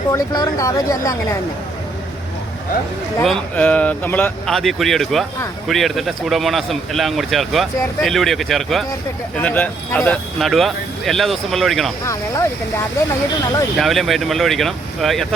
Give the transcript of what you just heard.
കോളിഫ്ലവറും കാബേജും എല്ലാം അങ്ങനെ തന്നെ. അപ്പം നമ്മൾ ആദ്യം കുഴിയെടുക്കുക. കുഴിയെടുത്തിട്ട് സൂഡോമോണാസും എല്ലാം കൂടി ചേർക്കുക, എല്ലുപൊടിയൊക്കെ ചേർക്കുക. എന്നിട്ട് അത് നടുക. എല്ലാ ദിവസവും വെള്ളം ഒഴിക്കണം. ആ, വെള്ളം ഒഴിക്കണം. രാവിലെ വൈകിട്ടും വെള്ളം ഒഴിക്കണം. രാവിലെയും വൈകിട്ടും വെള്ളം ഒഴിക്കണം. എത്ര